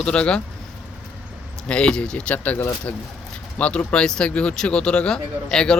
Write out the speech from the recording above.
কত টাকা? হ্যাঁ, এই যে চারটা কালার থাকবে। মাত্র প্রাইস থাকবে হচ্ছে কত টাকা? 11।